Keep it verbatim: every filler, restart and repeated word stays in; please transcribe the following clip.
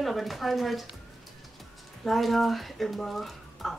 Aber die fallen halt leider immer ab.